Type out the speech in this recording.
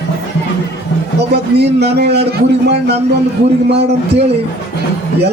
ಒಬ್ಬ ನೀನು ನಾನು ಎರಡು ಕೂರಿಗೆ ಮಾಡಿ, ನಂದೊಂದು ಕೂರಿಗೆ ಮಾಡು ಅಂತೇಳಿ.